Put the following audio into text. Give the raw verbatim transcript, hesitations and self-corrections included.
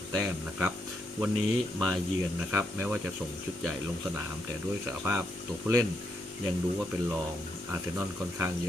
แต้มนะครับ วันนี้มาเยือนนะครับ แม้ว่าจะส่งชุดใหญ่ลงสนาม แต่ด้วยสภาพตัวผู้เล่นยังดูว่าเป็นรองอาร์เซนอลค่อนข้างเยอะ